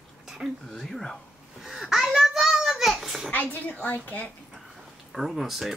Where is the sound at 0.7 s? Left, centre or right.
Centre.